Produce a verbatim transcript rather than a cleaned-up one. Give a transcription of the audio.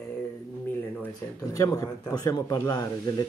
millenovecentonovanta. Diciamo che possiamo parlare delle